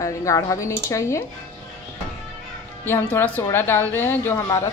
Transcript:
गाढ़ा भी नहीं चाहिए। ये हम थोड़ा सोडा डाल रहे हैं, जो हमारा।